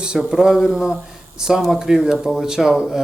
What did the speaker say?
Все правильно. Сам акрил я получал.